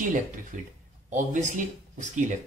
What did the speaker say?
Electric field, obviously उसकी electric.